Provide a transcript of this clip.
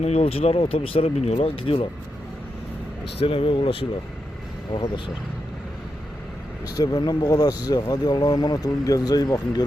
Yolcular otobüslere biniyorlar, gidiyorlar. İsteyen eve ulaşıyorlar arkadaşlar. İşte benden bu kadar size. Hadi Allah'a emanet olun. Kendinize iyi bakın.